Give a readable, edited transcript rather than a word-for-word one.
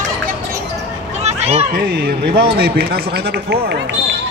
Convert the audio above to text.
Okay, rebound, pinasa kay number 4.